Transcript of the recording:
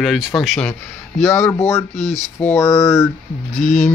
That it's functioning. The other board is for the